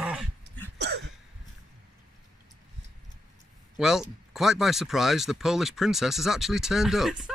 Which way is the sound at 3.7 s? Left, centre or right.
Centre.